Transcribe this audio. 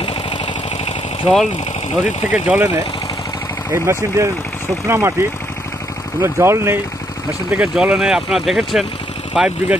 জল নদীর থেকে জল এনে এই মেশিন দিয়ে শুকনো মাটি, কোনো জল নেই, মেশিন থেকে জল এনে আপনারা দেখেছেন পাইপ যুগে।